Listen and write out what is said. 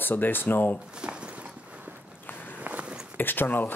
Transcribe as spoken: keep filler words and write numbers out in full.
So there's no external.